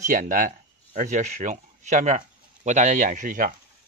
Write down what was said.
简单而且实用。下面我给大家演示一下。